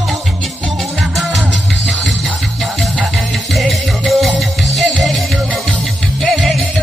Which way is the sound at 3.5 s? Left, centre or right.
Centre.